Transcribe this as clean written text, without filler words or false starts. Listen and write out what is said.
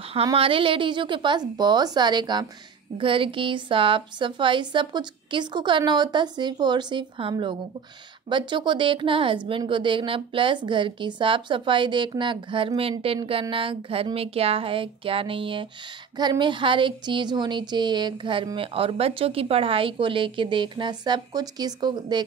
हमारे लेडीज़ों के पास बहुत सारे काम, घर की साफ़ सफाई सब कुछ किसको करना होता है, सिर्फ और सिर्फ हम लोगों को। बच्चों को देखना, हस्बैंड को देखना, प्लस घर की साफ़ सफाई देखना, घर मेंटेन करना, घर में क्या है क्या नहीं है, घर में हर एक चीज़ होनी चाहिए घर में, और बच्चों की पढ़ाई को लेके देखना, सब कुछ किसको देख।